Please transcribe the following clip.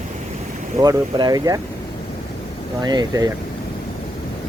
Road ઉપર આવી ગયા તો અહીંયા છે એક.